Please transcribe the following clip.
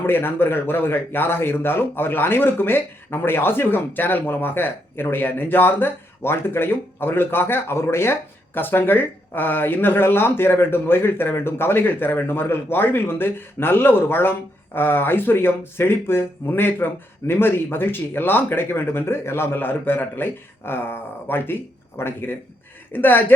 நம்முடைய நண்பர்கள், உறவுகள் யாராக இருந்தாலும் அவர்கள் அனைவருக்குமே நம்முடைய ஆசீவகம் சேனல் மூலமாக என்னுடைய நெஞ்சார்ந்த வாழ்த்துக்களையும், அவர்களுக்காக அவருடைய கஷ்டங்கள் இன்னல்களெல்லாம் தீர வேண்டும், நோய்கள் தீர வேண்டும், கவலைகள் தீர வேண்டும், அவர்கள் வாழ்வில் வந்து நல்ல ஒரு வளம், ஐஸ்வர்யம், செழிப்பு, முன்னேற்றம், நிம்மதி, மகிழ்ச்சி எல்லாம் கிடைக்க வேண்டும் என்று எல்லாம் வல்ல அருட்பேராற்றலை வாழ்த்தி வணங்குகிறேன். இந்த.